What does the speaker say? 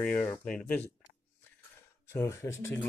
Area are planning to visit. So let's take a look.